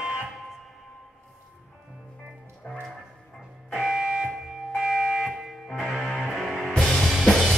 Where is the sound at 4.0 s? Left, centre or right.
Right.